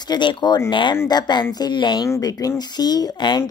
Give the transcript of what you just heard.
देखो, name the pencil lying between C and